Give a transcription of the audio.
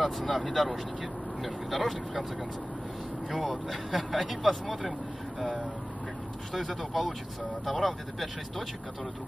На внедорожнике. Внедорожник, в конце концов. Вот. И посмотрим, что из этого получится. Отобрал где-то 5-6 точек, которые друг